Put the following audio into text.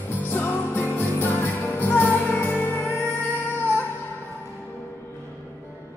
So deep inside.